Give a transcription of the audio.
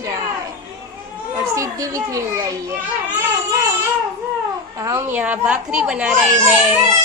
रहा है और सिद्धि भी खेल रही है। हम यहाँ भाखरी बना रहे हैं।